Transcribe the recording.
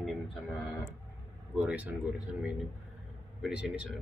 Minim sama goresan-goresan minim. Tapi di sini.